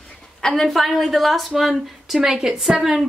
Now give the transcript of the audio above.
And then finally, the last one to make it 7.